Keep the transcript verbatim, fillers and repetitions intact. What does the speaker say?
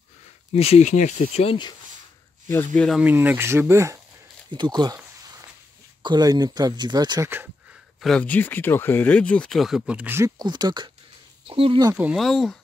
Mi się ich nie chce ciąć. Ja zbieram inne grzyby. I tu ko- kolejny prawdziweczek. Prawdziwki, trochę rydzów, trochę podgrzybków, tak kurna pomału.